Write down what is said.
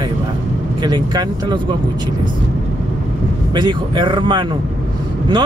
Eva, que le encantan los guamúchiles. Me dijo, hermano, no